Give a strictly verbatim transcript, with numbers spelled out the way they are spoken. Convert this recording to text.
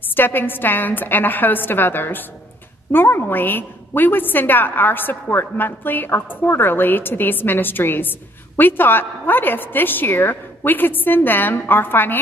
Stepping Stones, and a host of others. Normally, we would send out our support monthly or quarterly to these ministries. We thought, what if this year we could send them our financial